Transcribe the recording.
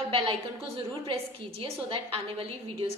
और bell icon को जरूर प्रेस कीजिए सो that आने वाली वीडियोस।